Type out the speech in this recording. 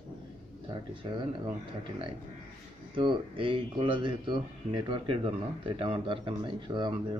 37 এবং 39। তো এইগুলো যেহেতু নেটওয়ার্কের জন্য, তো এটা আমার দরকার নাই। সো আমাদের।